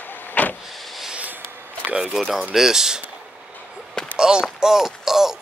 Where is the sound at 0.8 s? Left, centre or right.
Centre.